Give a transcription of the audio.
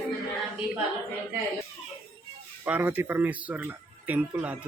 పార్వతీ పరమేశ్వరుల టెంపుల్.